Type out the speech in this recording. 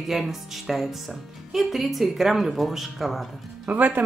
Идеально сочетается. И 30 грамм любого шоколада. В этом